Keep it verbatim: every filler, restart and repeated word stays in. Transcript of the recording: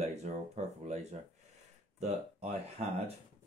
Laser or purple laser that I had.